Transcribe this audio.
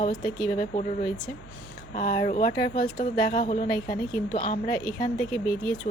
অবস্থায় কীভাবে পড়ে রয়েছে। আর ওয়াটারফলসটা তো দেখা হলো না এখানে, কিন্তু আমরা এখান থেকে বেরিয়ে।